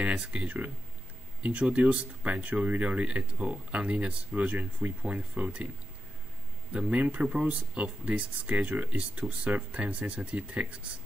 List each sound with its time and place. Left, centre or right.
0.0 s speech: centre
6.7 s speech: centre